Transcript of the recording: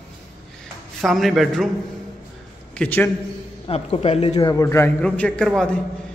सामने bedroom, kitchen, आपको पहले जो है वो drawing room check करवा दें।